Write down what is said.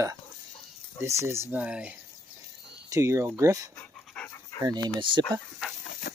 This is my 2-year-old Griff. Her name is Sippa.